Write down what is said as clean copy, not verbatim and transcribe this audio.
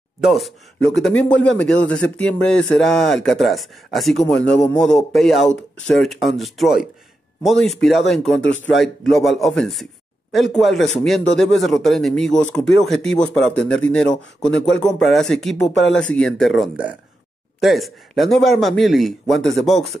2. Lo que también vuelve a mediados de septiembre será Alcatraz, así como el nuevo modo Payout Search and Destroy, modo inspirado en Counter-Strike Global Offensive, el cual, resumiendo, debes derrotar enemigos, cumplir objetivos para obtener dinero, con el cual comprarás equipo para la siguiente ronda. 3. La nueva arma melee, guantes de box,